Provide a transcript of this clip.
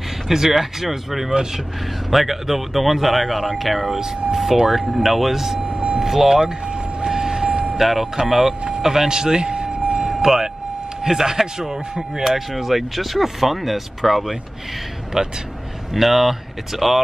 His reaction was pretty much like the ones that I got on camera was for Noah's vlog. That'll come out eventually. But his actual reaction was like, just for fun this probably. But no, it's all.